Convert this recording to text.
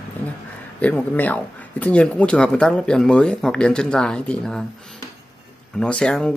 Đấy là một cái mẹo. Thì tất nhiên cũng có trường hợp người ta lắp đèn mới ấy, hoặc đèn chân dài ấy, thì là nó sẽ.